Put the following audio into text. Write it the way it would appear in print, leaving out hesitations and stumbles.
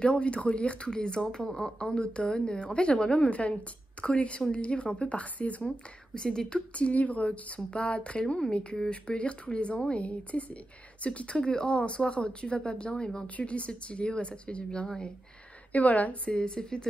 Bien envie de relire tous les ans en automne. En fait, j'aimerais bien me faire une petite collection de livres un peu par saison, où c'est des tout petits livres qui sont pas très longs mais que je peux lire tous les ans. Et tu sais, c'est ce petit truc de oh, un soir tu vas pas bien, et ben tu lis ce petit livre et ça te fait du bien. Et voilà, c'est plutôt.